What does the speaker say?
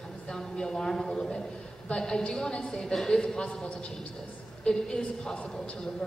Kind of sounding the alarm a little bit. But I do want to say that it is possible to change this. It is possible to reverse.